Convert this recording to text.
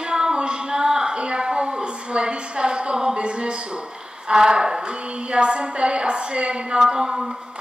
Možná jako z hlediska toho biznesu. A já jsem tady asi na tom.